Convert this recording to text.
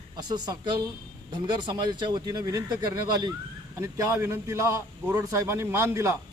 असं सकल धनगर समाजाच्या वतीनं विनंती करण्यात आली आणि त्या विनंतीला गोरड साहेबांनी मान दिला.